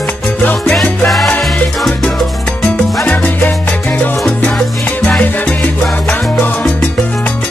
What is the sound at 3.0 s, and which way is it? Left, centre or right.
Salsa music, left.